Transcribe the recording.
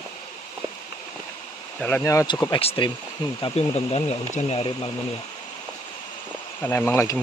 Jalannya cukup ekstrim, tapi mudah-mudahan nggak hujan ya hari malam ini ya. Karena emang lagi.